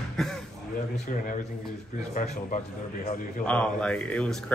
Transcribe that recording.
The atmosphere and everything is pretty special about the derby. How do you feel about it? Like it was crazy.